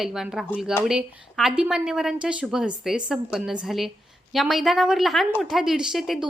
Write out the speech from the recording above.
पैलवान राहुल गावडे आदी मान्यवरांच्या शुभ हस्ते संपन्न झाले. या मैदानावर लहान मोठ्या 150 ते